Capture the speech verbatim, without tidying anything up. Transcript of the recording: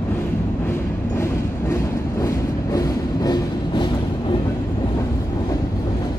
(no speech)